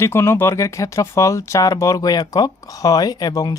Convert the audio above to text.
যদি কোনো বর্গের ক্ষেত্রফল 4 বর্গ একক হয় এবং